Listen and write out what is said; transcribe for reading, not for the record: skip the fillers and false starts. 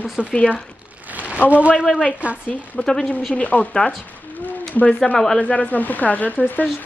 Bo Sofia. O, wait, wait, wait, Cassie, bo to będziemy musieli oddać, bo jest za mało, ale zaraz wam pokażę. To jest też.